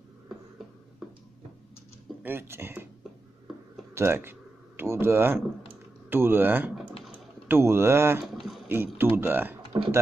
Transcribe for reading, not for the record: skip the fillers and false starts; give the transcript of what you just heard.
Так, туда, туда, туда и туда.